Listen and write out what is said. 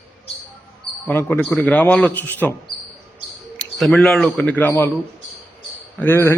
మనం కొన్ని కొన్ని గ్రామాల్లో చూస్తాం, తమిళనాడులో కొన్ని గ్రామాలు, అదేవిధంగా.